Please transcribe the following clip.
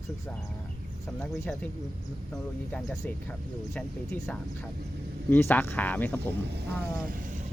ศึกษา สำนักวิชาเทคโนโลยีการเกษตรครับ อยู่ชั้นปีที่ 3 ครับ มีสาขาไหมครับผม อ่า